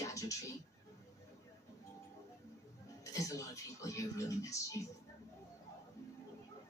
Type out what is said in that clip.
Gadgetry. But there's a lot of people here who really miss you.